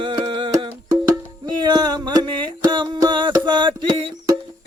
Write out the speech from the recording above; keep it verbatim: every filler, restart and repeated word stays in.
निळा म्हणे आम्हासाठी.